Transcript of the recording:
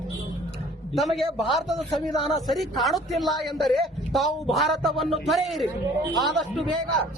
ತಮಗೆ ಭಾರತದ ಸಂವಿಧಾನ ಸರಿ ಕಾಣುತ್ತಿಲ್ಲ ಎಂದರೆ ತಾವು ಭಾರತವನ್ನು ತೊರೆಯಿರಿ ಆದಷ್ಟು ಬೇಗ.